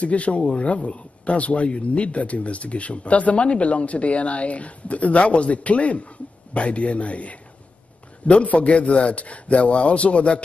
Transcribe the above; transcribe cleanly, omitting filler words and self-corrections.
Investigation will unravel. That's why you need that investigation. Does the money belong to the NIA? That was the claim by the NIA. Don't forget that there were also other